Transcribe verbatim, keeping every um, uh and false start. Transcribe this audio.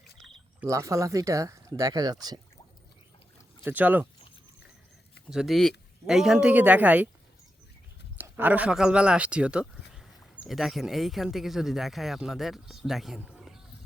লাফালাফিটা দেখা যাচ্ছে। তো চলো যদি এইখান থেকে দেখাই, আরও সকালবেলা আসছি হতো। এ দেখেন, এইখান থেকে যদি দেখাই আপনাদের, দেখেন।